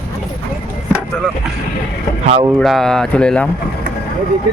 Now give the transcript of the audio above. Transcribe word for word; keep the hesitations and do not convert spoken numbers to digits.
চলো, হাওড়া চলে এলাম।